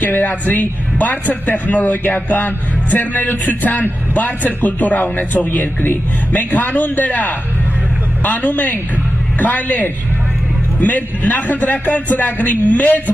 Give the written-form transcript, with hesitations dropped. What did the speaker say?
Է վերածվի բարձր տեխնոլոգիական, ձեռներեցության բարձր կուլտուրա ունեցող երկրի։ Մենք հանուն դրա անում ենք քայլեր։ Մեր նախընտրական ծրագրի մեծ